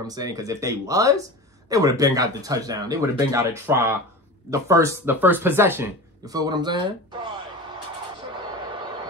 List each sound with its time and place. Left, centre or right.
0.0 s speech: centre